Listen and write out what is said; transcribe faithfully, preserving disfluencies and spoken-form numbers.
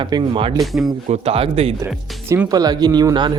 Mapping ಮಾಡ್ಲಿಕ್ಕೆ ನಿಮ್ಗೆ ಗೊತ್ತಾಗದೇ ಇದ್ದರೆ, ಸಿಂಪಲ್ ಆಗಿ ನೀವು ನಾನು.